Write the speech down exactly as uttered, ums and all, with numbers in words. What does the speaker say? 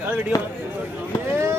Video.